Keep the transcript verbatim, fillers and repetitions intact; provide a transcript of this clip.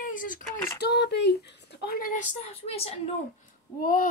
Jesus Christ, Derby! Onto their steps, we're sitting down. Whoa.